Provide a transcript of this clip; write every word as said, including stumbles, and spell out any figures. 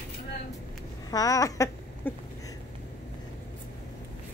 Hello. Hi.